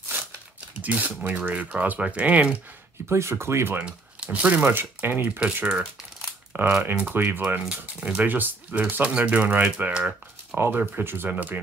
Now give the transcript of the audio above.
Decently rated prospect. And he plays for Cleveland. And pretty much any pitcher in Cleveland, there's something they're doing right there. All their pitchers end up being